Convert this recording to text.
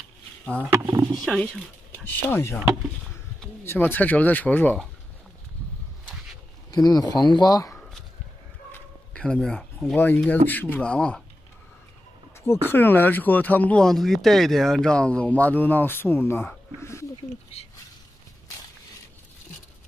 啊？想一想。想一想，先把菜摘了再瞅瞅。看那个黄瓜，看到没有？黄瓜应该是吃不完了。不过客人来了之后，他们路上都给带一点，这样子，我妈都那样送呢。这个东西。